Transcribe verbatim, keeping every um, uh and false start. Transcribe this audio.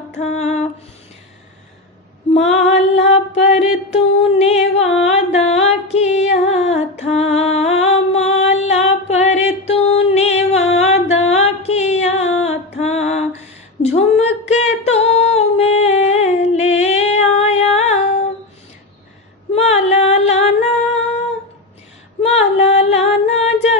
था। माला पर तूने वादा किया था, माला पर तूने वादा किया था, झुमके तो मैं ले आया। माला लाना, माला लाना।